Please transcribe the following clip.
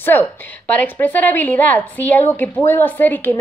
So, para expresar habilidad, ¿sí? Algo que puedo hacer y que